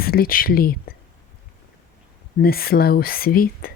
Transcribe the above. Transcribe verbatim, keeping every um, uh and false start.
Безліч літ несла у світ.